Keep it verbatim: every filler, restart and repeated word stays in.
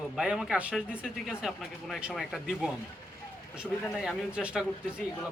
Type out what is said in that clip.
ভাই আমাকে আশ্বাস দিছে, ঠিক আছে আপনাকে কোনো এক সময় একটা দিব আমি, অসুবিধা নাই, আমিও চেষ্টা করতেছি এগুলো।